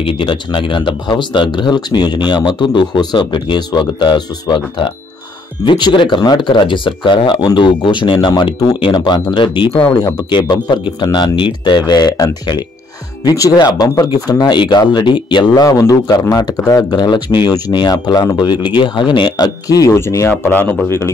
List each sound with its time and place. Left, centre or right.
0.2 s speech: left
5.7 s speech: left
8.7 s speech: left
9.3 s speech: left
9.7 s speech: left
10.3 s speech: left
13.2 s speech: left
15.8 s speech: left
20.0 s speech: left
20.2 s speech: left